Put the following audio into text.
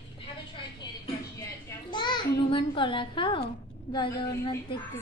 হনুমান কলা খাও, জয় জগন্নাথ দেখতে।